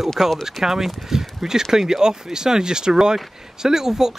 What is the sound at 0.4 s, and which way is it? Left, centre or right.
Speech, centre.